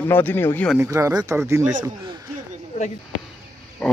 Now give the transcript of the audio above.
नदिने हो कि भन्ने कुरा गरेर, तर दिँदैछ।